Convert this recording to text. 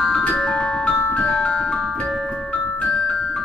(no speech)